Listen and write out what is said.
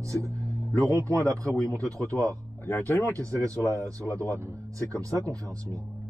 Le rond-point d'après où il monte le trottoir, il y a un camion qui est serré sur la droite. C'est comme ça qu'on fait un semi.